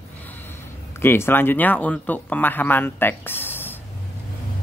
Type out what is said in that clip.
Oke, selanjutnya untuk pemahaman teks.